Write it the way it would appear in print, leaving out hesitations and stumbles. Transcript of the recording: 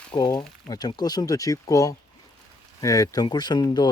좀 끝순도 짚고, 예, 덩굴순도.